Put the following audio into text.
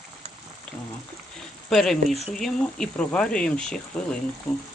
Так. Перемішуємо і проварюємо ще хвилинку.